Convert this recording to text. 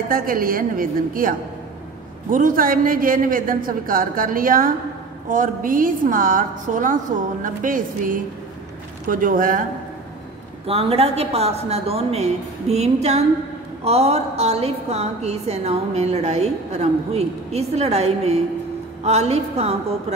सहायता के लिए निवेदन किया। गुरु साहिब ने यह निवेदन स्वीकार कर लिया और 20 मार्च 1690 ईस्वी को जो है कांगड़ा के पास नादौन में भीमचंद और आलिफ खां की सेनाओं में लड़ाई आरंभ हुई। इस लड़ाई में आलिफ खां को।